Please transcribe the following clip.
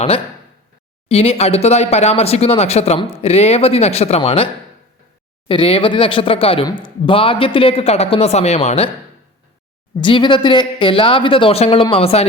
ഇനി അടുത്തതായി പരാമർശിക്കുന്ന നക്ഷത്രം രേവതി നക്ഷത്രമാണ്. രേവതി നക്ഷത്രക്കാരും ഭാഗ്യത്തിലേക്ക് കടക്കുന്ന സമയമാണ്. ജീവിതത്തിലെ എല്ലാവിധ ദോഷങ്ങളും അവസാനിച്ച്.